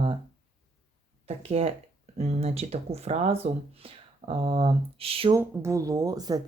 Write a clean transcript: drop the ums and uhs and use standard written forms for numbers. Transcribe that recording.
Таке, значить, таку фразу, що було за